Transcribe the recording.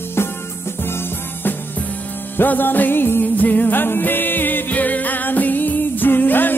'Cause I need you. I need you. I need you. I